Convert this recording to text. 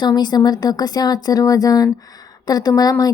स्वामी समर्थ. कसे आहात सर्वजण? तर तुम्हाला माहिती.